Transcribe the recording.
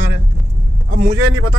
है। अब मुझे नहीं पता।